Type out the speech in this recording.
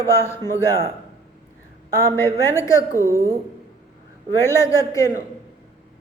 ప్రవాహముగా ఆమె వెనుకకు వెళ్ళగక్కెను.